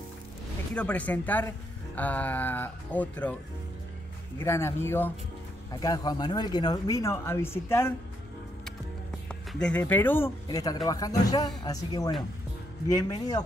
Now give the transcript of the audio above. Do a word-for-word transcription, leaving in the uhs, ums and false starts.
Les quiero presentar a otro gran amigo, acá Juan Manuel, que nos vino a visitar desde Perú. Él está trabajando allá, así que bueno, bienvenido.